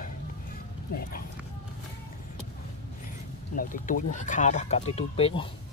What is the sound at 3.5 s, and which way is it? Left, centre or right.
Speech, left.